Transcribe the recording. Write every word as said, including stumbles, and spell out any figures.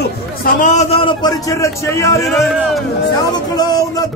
సమాధాన పరిచర్య చేయాలి నాయన. సేవకులో ఉన్న.